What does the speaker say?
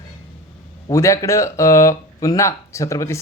उद्याकडं पुन्हा छत्रपती.